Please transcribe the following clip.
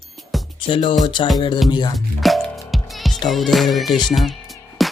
చలో చాయ్ పెడదాం ఇక. స్టవ్ దగ్గర పెట్టేసిన.